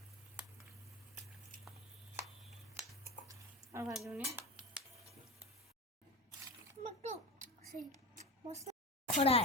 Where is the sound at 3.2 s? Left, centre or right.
Centre.